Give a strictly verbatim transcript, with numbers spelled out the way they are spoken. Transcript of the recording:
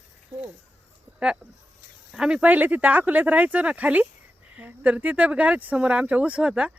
हो. का- आम्ही पहिले तिथं अकोल्यात राहायचो ना खाली, तर तिथं घराच्या समोर आमच्या ऊस होता.